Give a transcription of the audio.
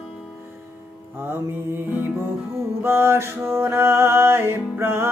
আমি বহু বাসনায় প্রাণ।